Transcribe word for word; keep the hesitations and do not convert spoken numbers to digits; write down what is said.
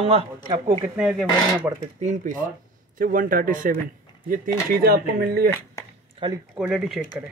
आपको कितने के रेट में पड़ते? तीन पीस सिर्फ one thirty seven. ये तीन चीज़ें आपको मिल रही है, खाली क्वालिटी चेक करें।